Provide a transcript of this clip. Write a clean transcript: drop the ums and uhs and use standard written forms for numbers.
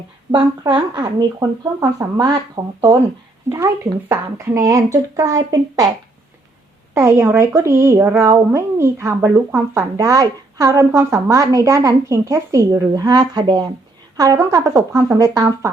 บางครั้งอาจมีคนเพิ่มความสามารถของตนได้ถึง 3 คะแนนจนกลายเป็น 8 แต่อย่างไรก็ดีเราไม่มีทางบรรลุความฝันได้ หากเรามีความสามารถในด้านนั้นเพียงแค่ 4 หรือ 5 คะแนน หากเราต้องการประสบความสำเร็จตามฝัน